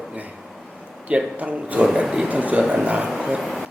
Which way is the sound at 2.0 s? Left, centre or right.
Centre.